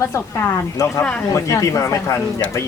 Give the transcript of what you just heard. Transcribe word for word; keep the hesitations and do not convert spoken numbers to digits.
ประสบการณ์ น้องครับ เมื่อกี้พี่มาไม่ทันอยากได้